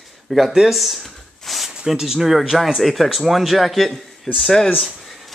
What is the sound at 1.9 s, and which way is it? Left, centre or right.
A man's voice, centre.